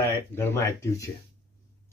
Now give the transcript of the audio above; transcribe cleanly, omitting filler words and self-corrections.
ઘરમાં એક્ટિવ છે.